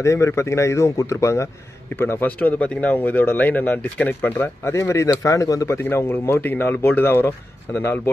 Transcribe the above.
அதே மாதிரி பார்த்தீங்கன்னா இதுவும் கொடுத்துருப்பாங்க. இப்போ நான் ஃபஸ்ட்டு வந்து பார்த்தீங்கன்னா உங்க இதோட லைனை நான் டிஸ்கனெக்ட் பண்ணுறேன். அதே மாதிரி இந்த ஃபேனுக்கு வந்து பார்த்தீங்கன்னா உங்களுக்கு மவுண்டிங் 4 போல்ட்டு தான் வரும். அந்த 4 போல்ட்.